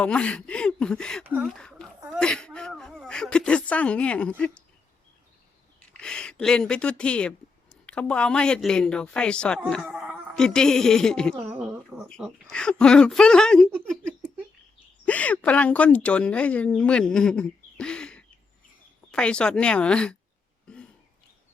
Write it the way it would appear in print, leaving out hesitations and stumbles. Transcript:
อกมา เป็นตาซังแฮง เล่นไปทุกทีป เขาบ่เอามาเฮ็ดเล่นดอกไฟช็อตน่ะ ดีๆ ฝรั่ง ฝรั่งคนจนเอ้ย มึน ไฟช็อตแนวนะ